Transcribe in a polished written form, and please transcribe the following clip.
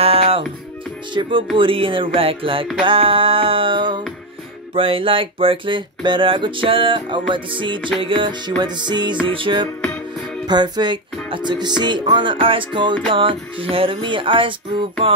Strip her booty in the rack like wow. Brain like Berkeley, met her at Coachella. I went to see Jigga, she went to see Z-Trip. Perfect, I took a seat on the ice cold lawn. She handed me an ice blue bomb.